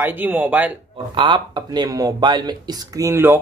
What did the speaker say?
5G mobile और आप अपने मोबाइल में स्क्रीन लॉक।